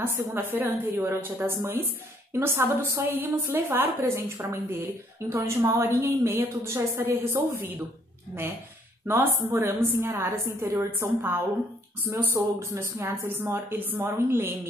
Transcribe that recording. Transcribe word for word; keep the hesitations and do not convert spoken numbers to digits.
Na segunda-feira anterior ao Dia das Mães, e no sábado só iríamos levar o presente para a mãe dele. Em torno de uma horinha e meia tudo já estaria resolvido, né? Nós moramos em Araras, interior de São Paulo. Os meus sogros, meus cunhados, eles moram, eles moram em Leme.